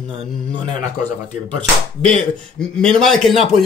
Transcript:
Non è una cosa fattibile. Perciò, beh, meno male che il Napoli